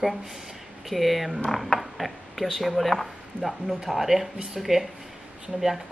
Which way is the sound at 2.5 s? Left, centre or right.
Centre.